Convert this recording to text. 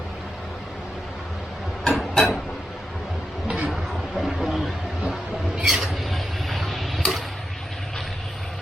เครื่องปรุง